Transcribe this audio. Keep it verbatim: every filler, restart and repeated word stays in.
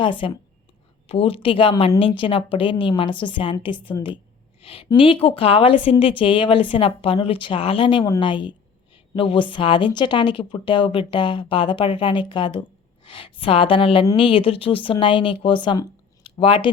అవకాశం. పూర్తిగా మన్నించినప్పుడే నీ మనసు శాంతిస్తుంది. నీకు కావలసింది చేయవలసిన పనులు చాలానే ఉన్నాయి. నువ్వు సాధించటానికి పుట్టావు బిడ్డ, బాధపడటానికి కాదు. సాధనలన్నీ ఎదురు చూస్తున్నాయి నీ కోసం. వాటిని.